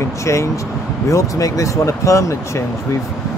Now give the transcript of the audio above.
Change. We hope to make this one a permanent change. We've